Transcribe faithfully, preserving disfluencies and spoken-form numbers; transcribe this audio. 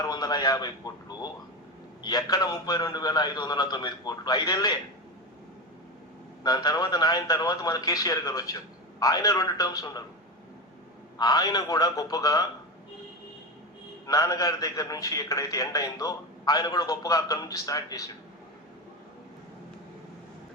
వందల యాభై కోట్లు, ఎక్కడ ముప్పై రెండు వేల ఐదు వందల తొమ్మిది కోట్లు, ఐదేళ్లే. దాని తర్వాత నాయన తర్వాత మన కేసీఆర్ గారు వచ్చారు. ఆయన రెండు టర్మ్స్ ఉన్నారు. ఆయన కూడా గొప్పగా నాన్నగారి దగ్గర నుంచి ఎక్కడైతే ఎండ్ అయిందో ఆయన కూడా గొప్పగా అక్కడి నుంచి స్టార్ట్ చేశాడు.